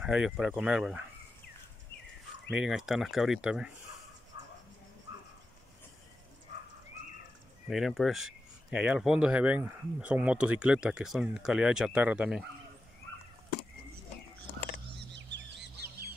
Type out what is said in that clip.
A ellos para comer, ¿verdad? Miren, ahí están las cabritas, ¿ven? Miren pues, y allá al fondo se ven, son motocicletas que son calidad de chatarra también.